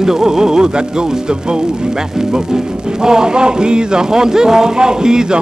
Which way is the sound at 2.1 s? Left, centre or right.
Right.